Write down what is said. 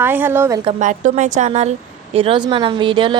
Hi hello welcome back to my channel. ఈరోజు మనం వీడియోలో